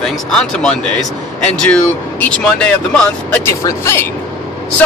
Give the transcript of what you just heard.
Things onto Mondays and do each Monday of the month a different thing. So,